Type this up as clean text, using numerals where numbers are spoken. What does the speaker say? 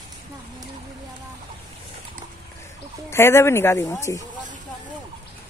খেয়ে দেবে নি গাড়ি মাছি।